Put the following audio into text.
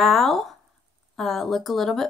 Brow look a little bit